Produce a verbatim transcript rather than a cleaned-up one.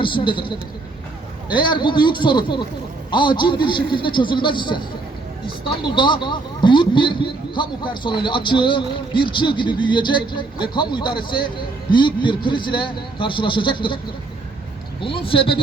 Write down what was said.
İçerisindedir. Eğer bu büyük sorun acil bir şekilde çözülmez ise İstanbul'da büyük bir kamu personeli açığı bir çığ gibi büyüyecek ve kamu idaresi büyük bir kriz ile karşılaşacaktır. Bunun sebebi